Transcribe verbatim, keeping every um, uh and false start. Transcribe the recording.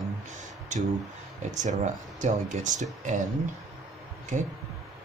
two, et cetera till it gets to n. Okay.